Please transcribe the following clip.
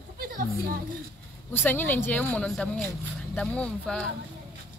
Gusa nyine ngewe umuntu ndamwumva.